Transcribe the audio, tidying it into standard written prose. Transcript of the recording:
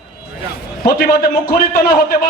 প্রতিবাদে মুখরিত না হতে পারে।